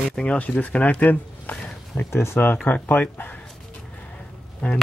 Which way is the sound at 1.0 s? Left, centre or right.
Left.